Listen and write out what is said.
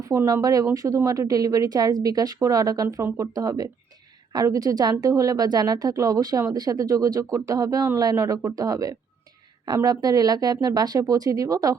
Phone number এবং শুধুমাত্র delivery charge বিকাশ করে অর্ডার কনফার্ম করতে হবে। আরও কিছু জানতে হলে বা জানার থাকলে অবশ্যই আমাদের সাথে যোগাযোগ করতে হবে, অনলাইন অর্ডার করতে হবে। আমরা আপনার এলাকায় আপনার বাসায় পৌঁছে দিব। তখন।